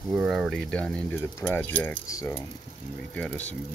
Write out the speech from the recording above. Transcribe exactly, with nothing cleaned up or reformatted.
We're already done into the project, so we got us some.